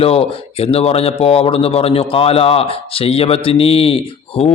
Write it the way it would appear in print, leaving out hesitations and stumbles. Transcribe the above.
എന്ന് പറഞ്ഞപ്പോൾ അവിടുന്ന് പറഞ്ഞു, ഖാല ശയ്യബത്നി.